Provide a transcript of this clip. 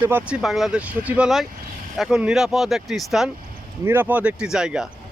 দেখতে পাচ্ছি বাংলাদেশ সচিবালয় এখন নিরাপদ একটি স্থান, নিরাপদ একটি জায়গা।